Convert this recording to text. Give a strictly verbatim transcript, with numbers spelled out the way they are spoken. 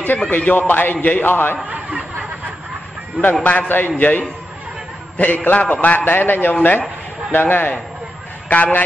ទេបើគេយកបែកនិយាយអស់ហើយ មិនដឹងបានស្អីនិយាយទេ ខ្លះពិបាកដែរណាញោមណា ហ្នឹងហើយ។ កាលថ្ងៃ